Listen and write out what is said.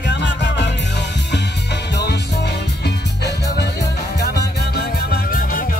Cama, camaleón. Yo soy el camaleón. Cama, cama, cama, cama.